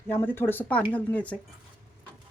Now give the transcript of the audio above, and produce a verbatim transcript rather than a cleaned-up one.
यामध्ये थोडंसं पाणी घालून घ्यायचं आहे.